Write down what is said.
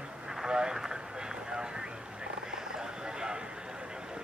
Right.